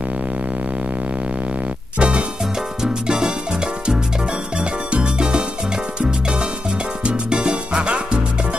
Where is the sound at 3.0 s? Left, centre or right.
Centre.